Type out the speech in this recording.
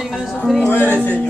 Jesucristo.